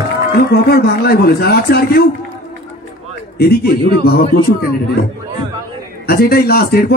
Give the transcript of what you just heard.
Proper বাংলায় বলেছে। আর আচ্ছা, আর কেউ এদিকে? ওরে বাবা, প্রচুর ক্যান্ডিডেট। আচ্ছা, এটাই লাস্ট, এরপর।